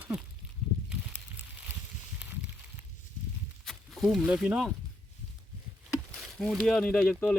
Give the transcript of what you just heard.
คุ้มเลยพี่น้อง ฮูเดียวนี่ได้จักโต